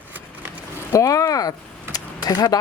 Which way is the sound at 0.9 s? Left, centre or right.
Left.